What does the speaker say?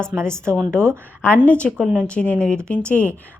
స్మరిస్తూ ఉండు. అన్ని చిక్కుల నుంచి నేను విడిపించి.